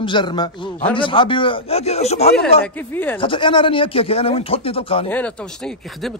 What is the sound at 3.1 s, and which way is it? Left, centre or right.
A man's voice, centre.